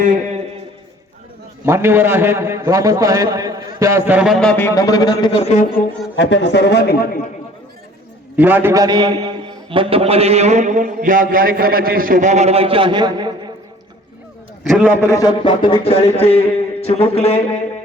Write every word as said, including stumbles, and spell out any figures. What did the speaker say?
मान्यवर आहेत, ग्रामस्थ आहेत, त्या सर्वांना मी नम्र विनंती करतो, आपण सर्वांनी या ठिकाणी मंडपमध्ये येऊन या कार्यक्रमाची शोभा वाढवायची आहे. जिल्हा परिषद प्राथमिक शाळेचे चिमुकले.